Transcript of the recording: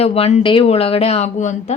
One day ಒಳಗಡೆ ಆಗುವಂಥ.